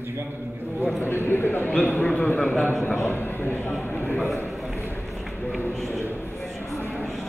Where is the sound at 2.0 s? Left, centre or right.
Left.